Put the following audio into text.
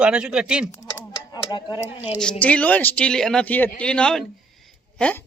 આને શું કહેવાય? ટીન. આપણા ઘરે છે ને. સ્ટીલ હોય ને, સ્ટીલ, એનાથી એ ટીન આવે ને, હે.